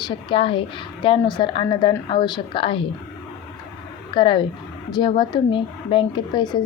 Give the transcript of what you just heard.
शक्य आहे त्यानुसार अनुदान आवश्यक आहे करावे. जेव्हा तुम्ही बँकेत पैसे.